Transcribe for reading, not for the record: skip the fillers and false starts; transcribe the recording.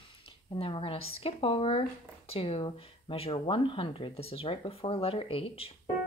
And then we're going to skip over to measure 100. This is right before letter H.